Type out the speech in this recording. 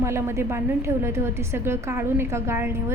रुमालामध्ये बांधून ठेवलं होतं ते सगळं काढून एका गाळणीवर.